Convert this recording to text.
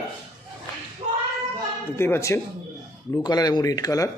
দেখতেই পাচ্ছেন blue colour এবং রেড কালার।